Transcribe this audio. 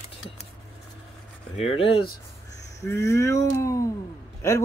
But here it is. Ed.